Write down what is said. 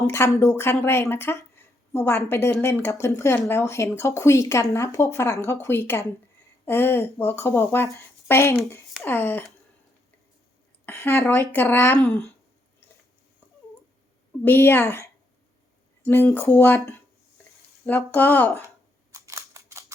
องทำดูครั้งแรกนะคะ เมื่อวานไปเดินเล่นกับเพื่อนๆ แล้วเห็นเขาคุยกันนะ พวกฝรั่งเขาคุยกัน เออเขาบอกว่าแป้ง500 กรัม เบียร์1 ขวด แล้วก็